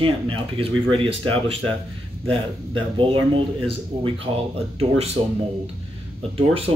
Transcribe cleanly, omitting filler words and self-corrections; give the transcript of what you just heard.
Can't now because we've already established that volar mold is what we call a dorsal mold. A dorsal